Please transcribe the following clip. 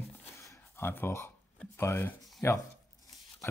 Einfach, weil, ja,